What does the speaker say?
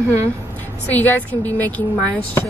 So you guys can be making Maya's chili.